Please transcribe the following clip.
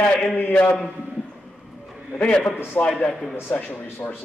In the, I think I put the slide deck in the session resources.